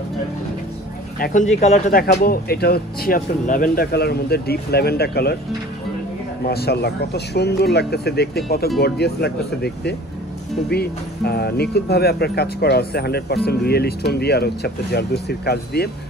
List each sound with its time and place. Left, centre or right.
1.2 s speech: left
6.4 s speech: left